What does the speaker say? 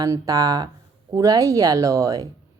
তা কুড়াইয়া লয়।